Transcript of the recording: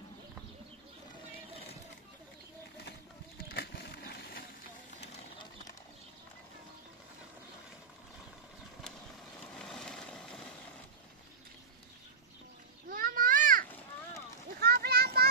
ماما، می‌خوام برم.